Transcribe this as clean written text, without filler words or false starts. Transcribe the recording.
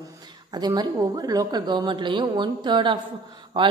அதே மாதிரி ஒவ்வொரு லோக்கல் கவர்மெண்ட்லேயும் 1/3 ஆஃப் ஆல்.